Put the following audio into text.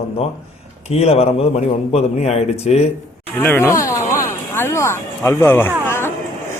வந்தோம். கீழே வரும்போது மணி 9 மணி ஆயிடுச்சு. என்ன வேணும்? அல்வா. அல்வாவா?